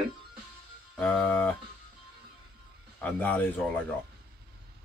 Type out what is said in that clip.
And that is all I got.